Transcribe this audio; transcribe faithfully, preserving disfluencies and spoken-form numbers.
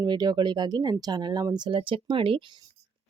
ವೀಡಿಯೋಗಳಿಗಾಗಿ ನನ್ನ ಚಾನಲ್ನ ಒಂದ್ಸಲ ಚೆಕ್ ಮಾಡಿ.